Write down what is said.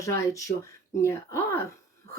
Вважають, що.